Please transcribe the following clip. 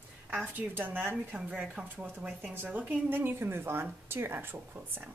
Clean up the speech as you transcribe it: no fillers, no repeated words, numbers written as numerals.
After you've done that and become very comfortable with the way things are looking, then you can move on to your actual quilt sample.